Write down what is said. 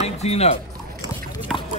19 up.